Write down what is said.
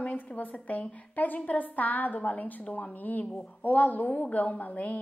Que você tem, pede emprestado uma lente de um amigo ou aluga uma lente.